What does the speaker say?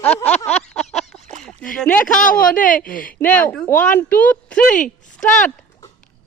নে খাওয়াবো, নে নে, 1 2 3 স্টার্ট।